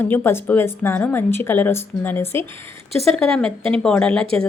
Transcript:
కొంచెం పసుపు వేస్తున్నాను, మంచి కలర్ వస్తుంది అనేసి. చూసారు కదా, మెత్తని పౌడర్లా చేసే.